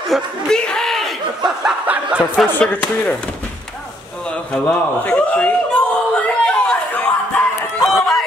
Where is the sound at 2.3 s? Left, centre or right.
Centre.